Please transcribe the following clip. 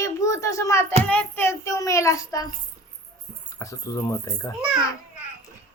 भूत असं मारताय ना, ते मेला असता. असं तुझं मत आहे का? हा.